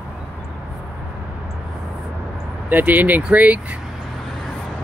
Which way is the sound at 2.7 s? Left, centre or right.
Right.